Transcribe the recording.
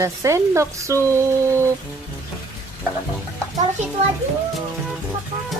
Sendok sup. Taruh situ aja.